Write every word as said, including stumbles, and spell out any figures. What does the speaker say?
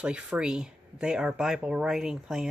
Free. They are Bible writing plans.